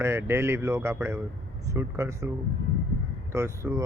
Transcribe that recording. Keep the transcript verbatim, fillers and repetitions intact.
Daily vlog આપણે shoot કરશું. તો શું?